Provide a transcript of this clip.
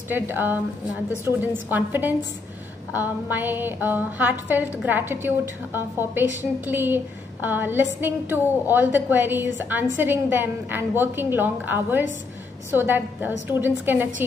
The students' confidence. My heartfelt gratitude for patiently listening to all the queries, answering them, and working long hours so that the students can achieve.